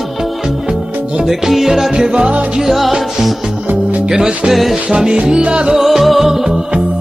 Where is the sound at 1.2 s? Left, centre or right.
Centre.